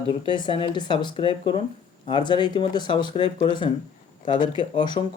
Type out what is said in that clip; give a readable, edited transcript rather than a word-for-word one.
দ্রুত এই চ্যানেলটি সাবস্ক্রাইব করুন। আর যারা ইতিমধ্যে সাবস্ক্রাইব করেছেন তাদেরকে অসংখ্য।